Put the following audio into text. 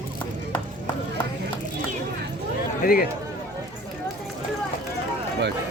এদিকে।